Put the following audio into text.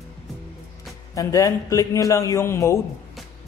And then, click nyo lang yung mode.